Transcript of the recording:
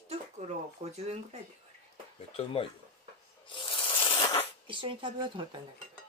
一袋50円ぐらいだよ、あれ。めっちゃうまいよ。一緒に食べようと思ったんだけど。